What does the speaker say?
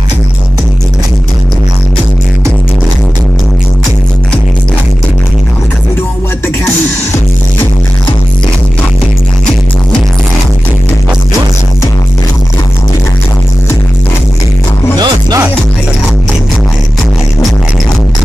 Because I'm doing what they can. No, it's not.